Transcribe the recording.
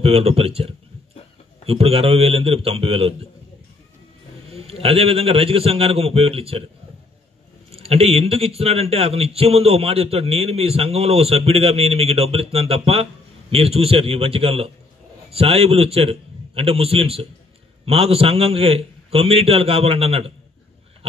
30,000 రూపాయలు ఇచ్చారు. ఇప్పుడు 60,000 ఎందుకు, రేపు 90,000 వద్దు. అదేవిధంగా రజక సంఘానికి 30,000 ఇచ్చారు. అంటే ఎందుకు ఇస్తున్నాడంటే అతను ఇచ్చే ముందు ఒక మాట చెప్తాడు, నేను మీ సంఘంలో ఒక సభ్యుడిగా నేను మీకు డబ్బులు ఇస్తున్నాను తప్ప, మీరు చూశారు ఈ మధ్యకాలంలో సాయిబులు వచ్చారు అంటే ముస్లిమ్స్, మాకు సంఘంకి కమ్యూనిటీ వాళ్ళు కావాలంటే అన్నాడు.